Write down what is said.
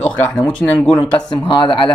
الأخرى. إحنا مو كنا نقول نقسم هذا على.